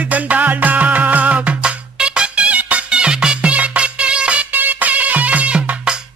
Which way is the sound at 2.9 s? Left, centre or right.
Right.